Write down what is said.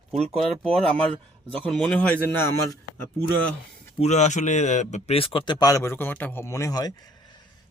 ফুল করার পর আমার যখন মনে হয় যে না, আমার পুরো পুরো আসলে প্রেস করতে পারবো, এরকম একটা মনে হয়।